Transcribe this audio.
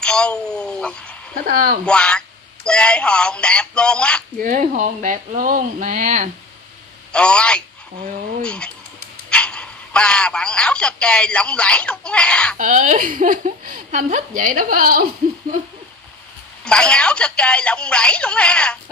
Ồ. Thích không? Quá ghê hồn đẹp luôn á. Ghê hồn đẹp luôn nè. Ôi. Ôi ôi. Bà bạn áo sơ kề lộng lẫy luôn ha. Ừ. Thanh thích vậy đó phải không? Bạn áo sơ kề lộng lẫy luôn ha.